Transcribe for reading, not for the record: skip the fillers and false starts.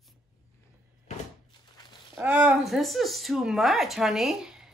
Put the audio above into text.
Oh, this is too much, honey.